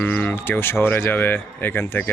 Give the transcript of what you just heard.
কেউ শহরে যাবে এখান থেকে।